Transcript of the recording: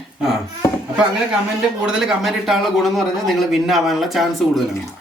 അപ്പൊ അങ്ങനെ കൂടുതൽ കമന്റ് ഇട്ടാനുള്ള ഗുണം എന്ന് പറഞ്ഞാൽ നിങ്ങൾ വിൻ ആവാനുള്ള ചാൻസ് കൂടുതലാണ്.